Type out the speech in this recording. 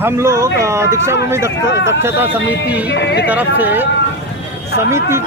हम लोग दीक्षाभूमि दक्षता समिति की तरफ से समिति।